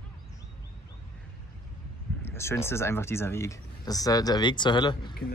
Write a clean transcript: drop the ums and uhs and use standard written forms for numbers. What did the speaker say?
Das Schönste ist einfach dieser Weg. Das ist der Weg zur Hölle.